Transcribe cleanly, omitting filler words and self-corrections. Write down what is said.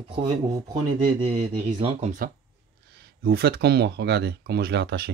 Vous prenez des rilsans comme ça. Et vous faites comme moi. Regardez comment je l'ai attaché.